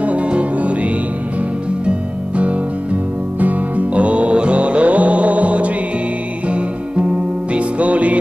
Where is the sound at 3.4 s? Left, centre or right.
Right.